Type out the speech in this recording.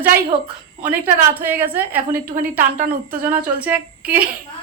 যাই হোক, অনেকটা রাত হয়ে গেছে, এখন একটুখানি টান টান উত্তেজনা চলছে। কে?